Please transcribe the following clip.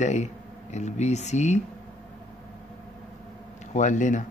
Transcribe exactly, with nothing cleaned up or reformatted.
ده إيه؟ ال B C. هو قال لنا.